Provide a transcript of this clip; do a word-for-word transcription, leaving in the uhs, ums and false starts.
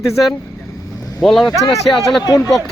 দিচ্ছেন, বলা যাচ্ছে না সে আসলে কোন পক্ষে।